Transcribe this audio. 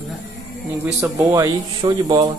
Linguiça boa aí, show de bola.